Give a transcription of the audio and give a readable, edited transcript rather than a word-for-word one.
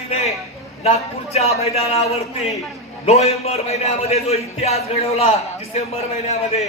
नागपूरच्या मैदानावरती नोव्हेंबर महिन्यामध्ये जो इतिहास घडवला, डिसेंबर महिन्यामध्ये.